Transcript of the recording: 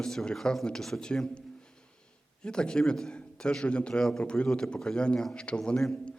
В гріхах, в нечистоті. І таким теж людям треба проповідувати покаяння, щоб вони